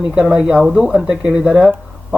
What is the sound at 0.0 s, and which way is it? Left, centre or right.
Speech, centre.